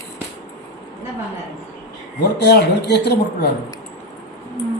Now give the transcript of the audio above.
ఇలా బంగారం. డోల్కి వేయాలి, డోల్కి వేస్తేనే ముట్టుకున్నాడు.